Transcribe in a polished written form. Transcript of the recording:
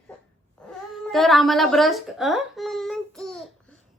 तर आम्हाला ब्रश.